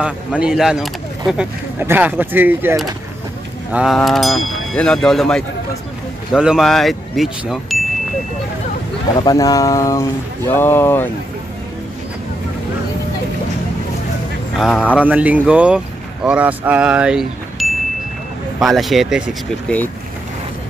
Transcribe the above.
Manila, no? Natakot si Michelle. Yun, no, Dolomite. Dolomite Beach, no? Harapan ng yon. Araw ng linggo, oras ay pala 7, 6:58.